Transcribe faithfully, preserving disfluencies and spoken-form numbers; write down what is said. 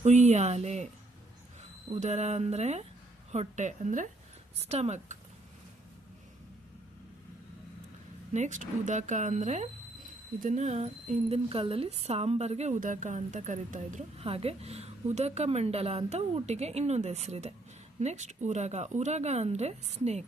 ಉಯ್ಯಾಲೆ. ಉದರ ಅಂದರೆ ಹೊಟ್ಟೆ, ಅಂದರೆ ಸ್ಟಮಕ್. ನೆಕ್ಸ್ಟ್ ಉದಕ ಅಂದರೆ ಇದನ್ನು ಹಿಂದಿನ ಕಾಲದಲ್ಲಿ ಸಾಂಬಾರ್ಗೆ ಉದಕ ಅಂತ ಕರಿತಾ ಇದ್ರು. ಹಾಗೆ ಉದಕ ಮಂಡಲ ಅಂತ ಊಟಿಗೆ ಇನ್ನೊಂದು ಹೆಸರಿದೆ. ನೆಕ್ಸ್ಟ್ ಉರಗ. ಉರಗ ಅಂದರೆ ಸ್ನೇಕ್.